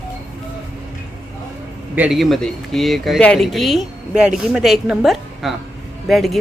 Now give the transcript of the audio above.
बॅडगीमध्ये ही एक आहे. बॅडगीमध्ये एक नंबर. हां. बॅडगी.